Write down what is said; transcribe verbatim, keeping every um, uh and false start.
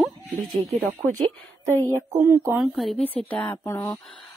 ଭିଜେଇକି ରଖୁଛି। ତ ୟାକୁ ମୁଁ କ'ଣ କରିବି ସେଇଟା ଆପଣ।